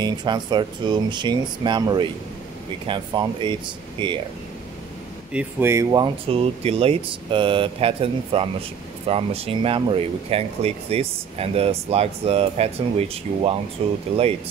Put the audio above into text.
Transferred to machine's memory. We can find it here. If we want to delete a pattern from machine memory, we can click this and select the pattern which you want to delete.